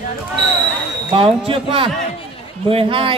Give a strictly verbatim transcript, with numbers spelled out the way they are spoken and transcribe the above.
Bóng chưa qua. mười hai.